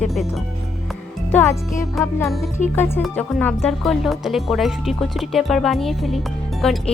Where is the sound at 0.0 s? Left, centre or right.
Centre.